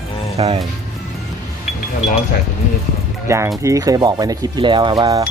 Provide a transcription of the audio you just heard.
ใช่ ถ้าร้อนใส่ตรงนี้ อย่างที่เคยบอกไปในคลิปที่แล้วอะว่า